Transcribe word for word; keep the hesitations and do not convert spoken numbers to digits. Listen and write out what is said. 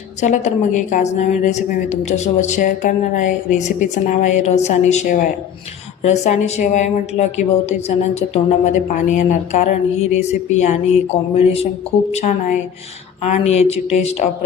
चला तर मग एक आज नवीन रेसिपी मी तुमच्यासोबत शेअर करणार आहे. रेसिपीचं नाव आहे रस आणि शेवाया. रस आणि शेवाया म्हटलं की बहुतेक जणांच्या तोंडामध्ये पाणी येणार, कारण ही रेसिपी आणि हे कॉम्बिनेशन खूप छान आहे आणि याची टेस्ट अप्र.